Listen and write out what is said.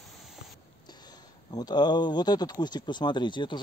Вот, а вот этот кустик, посмотрите, это уже